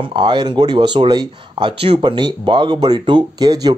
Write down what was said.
1000 கோடி வசூலை அச்சீவ் பண்ணி பாகுபலி 2 KGF.